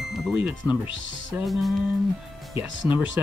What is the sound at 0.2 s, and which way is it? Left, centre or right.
Speech, centre.